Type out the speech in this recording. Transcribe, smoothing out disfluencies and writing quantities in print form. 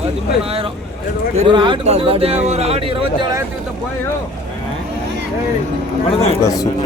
13,000. ஒரு ஆடு குட்டி வந்து ஒரு ஆடு 27,000 வித்த போயோ.